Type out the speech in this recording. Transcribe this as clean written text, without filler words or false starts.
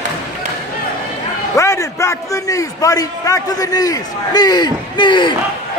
Landon, back to the knees, buddy. Back to the knees. Knee, knee.